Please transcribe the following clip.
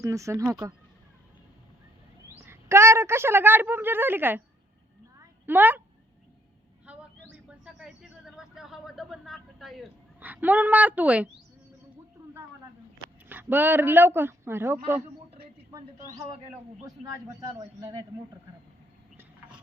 नसन हो का? काय रे, कशाला गाडी पंक्चर झाली काय मग? हवा कमी, पण सकाळी तिघ जण बसल्यावर हवा डबल नाक टायर. म्हणून मारतोय. मग उतरून जावं लागेल. बर, लवकर. अरे हो का? माझं मोटर येते म्हणजे तर हवा गेला बसून अजिबात चालवायचं नाही, नाही तर मोटर खराब होते.